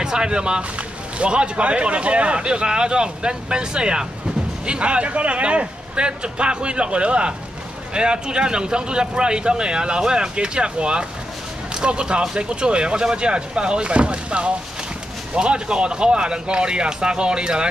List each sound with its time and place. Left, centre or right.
0.0 s speech: centre